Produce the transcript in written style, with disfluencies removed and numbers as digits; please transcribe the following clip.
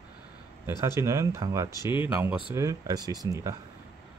네, 사진은 다음과 같이 나온 것을 알 수 있습니다.